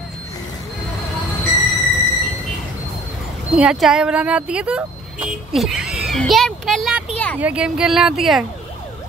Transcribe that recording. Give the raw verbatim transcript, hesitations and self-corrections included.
यहाँ चाय बनाने आती है तू? गेम खेलने आती है। ये गेम खेलने आती है।